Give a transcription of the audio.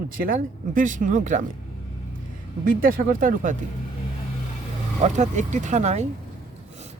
জেলার বীরসিংহ গ্রামে। বিদ্যাসাগর তার উপাধি। অর্থাৎ একটি থানায়।